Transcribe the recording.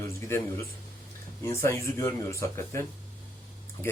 Gidemiyoruz. İnsan yüzü görmüyoruz hakikaten.